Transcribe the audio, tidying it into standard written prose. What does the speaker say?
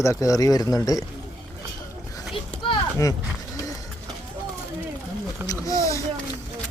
ഇതാ കയറി വരുന്നുണ്ട്.